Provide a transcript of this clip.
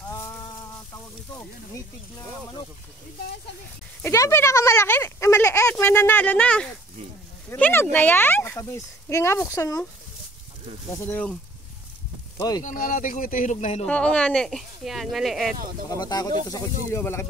Tawag nito, native na manok. Ito yung pinakamalaki. Eh, maliit. May nanalo na. Hinog na yan? Katamis. Sige nga, buksan mo. Nasa na yung... Hoy, tingnan nga natin kung ito hinog na hinog. Oo nga, ne. Yan, maliit. Baka matakot ito sa kutsilyo, malaki.